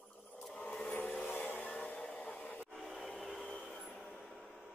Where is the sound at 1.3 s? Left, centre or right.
Left.